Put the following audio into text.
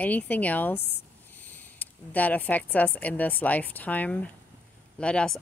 Anything else that affects us in this lifetime, let us